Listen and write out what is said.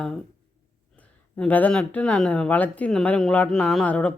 விதை நட்டு நான் வளர்த்தி இந்த மாதிரி உங்களாட்டம் நானும் அறுவடை.